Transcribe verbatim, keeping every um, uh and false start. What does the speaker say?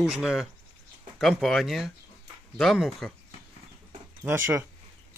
Дружная компания. Да, Муха? Наша.